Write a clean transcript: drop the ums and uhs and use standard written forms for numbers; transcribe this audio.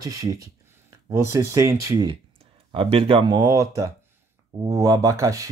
Chic. Você sente a bergamota, o abacaxi.